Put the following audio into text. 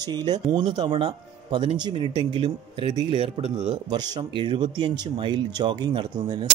ആഴ്ചയിൽ 3 തവണ 15 മിനിറ്റെങ്കിലും രതിയിൽ ഏർപ്പെടുന്നത് വർഷം 75 മൈൽ ജോഗിംഗ് നടത്തുന്നതിന്.